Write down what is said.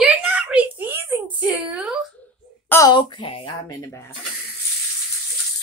You're not refusing to. Oh, okay. I'm in the bathroom.